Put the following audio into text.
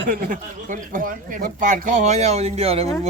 เพิ่นปาดคอหอยาวอย่างเดียวเลยเพิ่น